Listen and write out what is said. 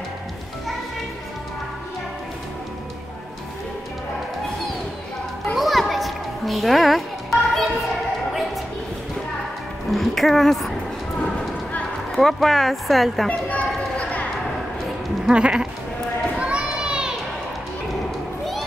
Лодочка. Да. Класс. Опа, сальто.